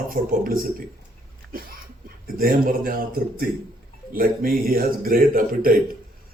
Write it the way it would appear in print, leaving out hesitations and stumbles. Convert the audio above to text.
For publicity. ഇദ്ദേഹം പറഞ്ഞ ആ തൃപ്തി, like me, he has great appetite.